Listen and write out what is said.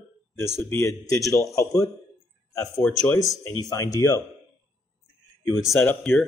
This would be a digital output, F4 choice, and you find DO. You would set up your